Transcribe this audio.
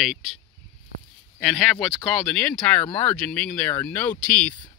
And have what's called an entire margin, meaning there are no teeth.